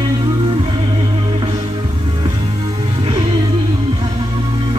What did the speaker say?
때문에 그리움만.